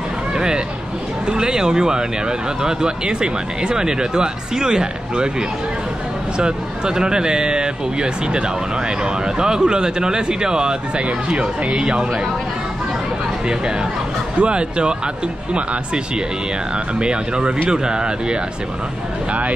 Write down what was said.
ဒါပေမဲ့ သူလည်းရန်ကုန်မြို့မှာပဲနေတယ်။ သူကအင်းစိန်မှာနေအင်းစိန်မှာနေတော့ သူကစီးလို့ရတယ်ဘယ်လိုပဲဖြစ်ဆိုတော့ကျွန်တော်တက်လည်းပို့ပြီးတော့စီးတက်တာပေါ့နော်။အဲ့တော့ကတော့အခုလောဆိုကျွန်တော်လည်းစီးတက်တော့သူဆိုင်ကယ်မရှိတော့ဆိုင်ကယ်ရောင်းလိုက်တရကန် သူကကျွန်တော်အာသူ့မှာ R6 ရှိရအရင်ကအမဲအောင်ကျွန်တော် review လုပ်ထားတာသူရဲ့ R6 ပေါ့နော်။ဒါ။